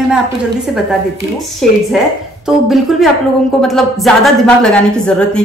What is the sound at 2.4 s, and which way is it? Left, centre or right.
A woman's voice, centre.